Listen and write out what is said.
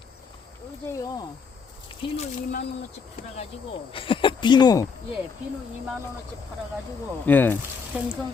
어제요 비누 2만 원어치 팔아가지고. 비누. 예, 비누 2만 원어치 팔아가지고 예. 생선.